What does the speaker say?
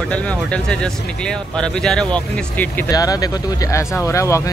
Hotel में, hotel से just निकले और अभी जा रहे हैं वॉकिंग स्ट्रीट की। जा रहा देखो तो कुछ ऐसा हो रहा है वॉकिंग।